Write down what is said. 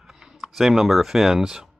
Same number of fins.